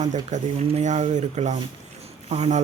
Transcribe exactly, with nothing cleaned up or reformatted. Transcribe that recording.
அந்த கதை உண்மையாக இருக்கலாம். ஆனால்.